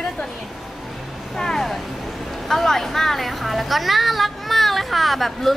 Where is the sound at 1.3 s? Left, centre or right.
Centre.